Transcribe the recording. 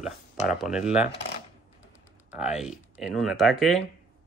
Para ponerla ahí en un ataque.